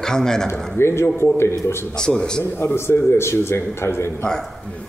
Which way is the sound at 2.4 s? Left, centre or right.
Left.